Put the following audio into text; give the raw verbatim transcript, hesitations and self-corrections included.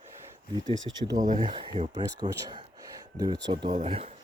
дві тисячі доларів і оприскувач дев'ятсот доларів.